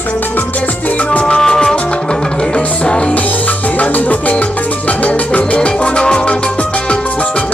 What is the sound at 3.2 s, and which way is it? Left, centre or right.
Music, left.